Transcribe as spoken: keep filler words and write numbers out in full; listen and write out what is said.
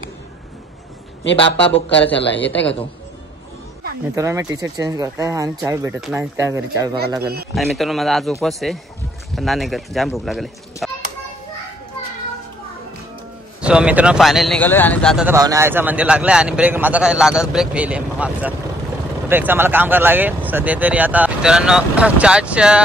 मी Bappa book करायला चाललाय, येत आहे का तू? मित्रांनो, मी T shirt change करताय आणि चावी भेटत नाही, त्या घरी चावी बघायला लागेल. आणि मित्रांनो, माझा आज उपवास आहे, पण नाही निघत, जाम भूक लागले. सो मित्रांनो, फायनल निघालोय आणि जाता तर भावना आईचा मंदिर लागलाय आणि ब्रेक माझा काय लागत, ब्रेक फेल आहे मागचा. ब्रेकचा मला काम करायला लागेल सध्या तरी. आता मित्रांनो, चार्ज.